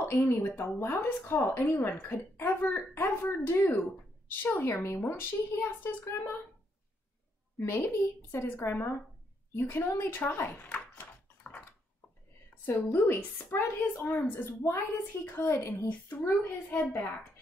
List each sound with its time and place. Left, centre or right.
0.1 s speech: left
4.8 s speech: left
7.5 s speech: left
12.6 s speech: left
16.7 s speech: left